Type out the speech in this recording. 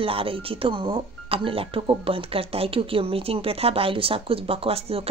ला रही थी। तो मो अपने लैपटॉप को बंद करता है क्योंकि वो मीटिंग पे था। बाइलू सब कुछ बकवास जो।